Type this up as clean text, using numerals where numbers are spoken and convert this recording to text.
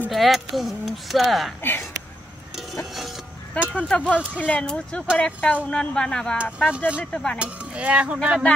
এত উঁচা। তখন তো বলছিলেন উঁচু করে একটা উনান বানাবা, তার জন্যই তো বানাইছি। এখন আমি।